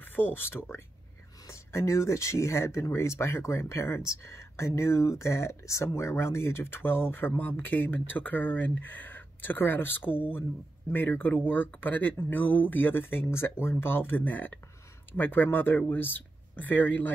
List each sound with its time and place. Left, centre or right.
0.0 s speech: left